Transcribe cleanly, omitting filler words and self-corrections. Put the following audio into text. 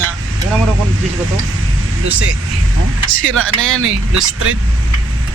Tingnan mo daw kung dis ba to? Lusi. Huh? Sira na yan eh. Lustrid.